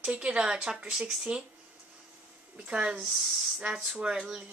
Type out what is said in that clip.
Take it chapter 16, because that's where it